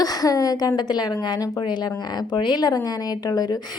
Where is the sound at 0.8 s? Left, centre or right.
Left.